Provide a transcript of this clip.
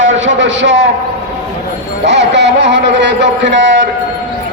সদস্য, ঢাকা মহানগরী দক্ষিণের।